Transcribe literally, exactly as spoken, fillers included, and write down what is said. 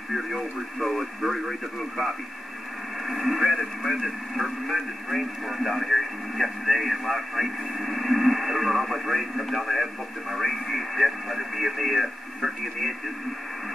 Severely over, so it's very, very difficult copy. We've had a tremendous, tremendous rainstorm down here yesterday and last night. I don't know how much rain come down. I haven't looked at my rain gauge yet, but it'll be in the, uh, certainly in the inches.